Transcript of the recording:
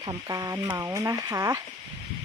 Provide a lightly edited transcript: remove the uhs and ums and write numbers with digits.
ทำการเหมานะคะ